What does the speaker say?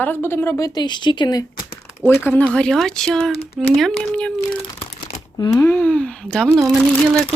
Зараз будемо робити щікини. Ой, яка вона гаряча. Ням-ням-ням-ням. Давно ми не їли.